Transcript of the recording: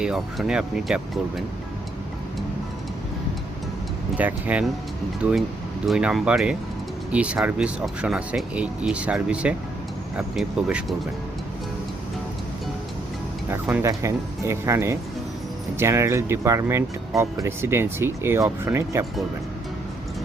এই অপশনে আপনি ট্যাপ করবেন। দেখেন, 2 নাম্বারে ই সার্ভিস অপশন আছে, এই ই সার্ভিসে আপনি প্রবেশ করবেন। এখন দেখেন, এখানে general department of residency, এই অপশনে ট্যাপ করবেন।